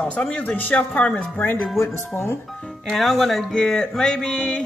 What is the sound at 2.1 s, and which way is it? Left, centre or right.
Speech, left.